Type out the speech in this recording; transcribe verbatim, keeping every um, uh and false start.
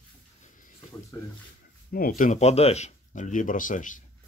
С какой целью? Ну, ты нападаешь, на людей бросаешься.